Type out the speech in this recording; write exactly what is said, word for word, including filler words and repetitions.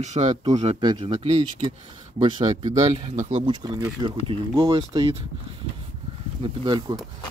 Большая, тоже опять же наклеечки, большая педаль, нахлобучка на нее сверху тюнинговая стоит, на педальку.